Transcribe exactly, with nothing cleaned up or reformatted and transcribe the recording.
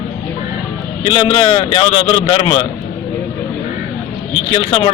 ಇಲ್ಲಾಂದ್ರೆ ಯಾವುದಾದ್ರೂ ಧರ್ಮ. ಈ ಕೆಲಸ.